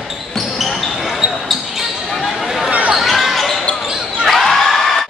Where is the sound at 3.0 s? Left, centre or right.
Centre.